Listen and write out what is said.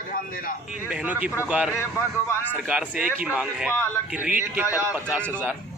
इन बहनों की पुकार सरकार से एक ही मांग है कि रीट के पद 50,000।